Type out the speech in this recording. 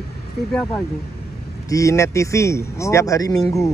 TV apa itu? Di Net TV setiap hari Minggu.